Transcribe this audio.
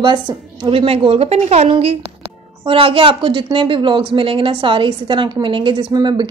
बस अभी मैं गोलगप्पे निकालूंगी और आगे आपको जितने भी व्लॉग्स मिलेंगे ना सारे इसी तरह के मिलेंगे जिसमें मैं।